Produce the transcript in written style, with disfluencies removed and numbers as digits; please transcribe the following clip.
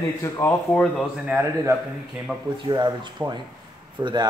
They took all four of those and added it up, and you came up with your average point for that.